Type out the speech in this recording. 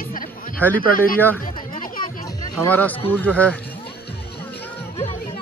Helipad area हमारा school जो है।